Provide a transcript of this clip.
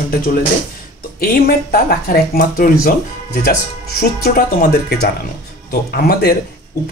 চলে যাই। তো এই ম্যাথটা রাখার একমাত্র রিজন যে জাস্ট সূত্রটা তোমাদেরকে জানানো। তো আমাদের।